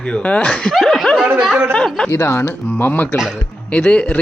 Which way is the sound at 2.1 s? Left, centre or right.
Left.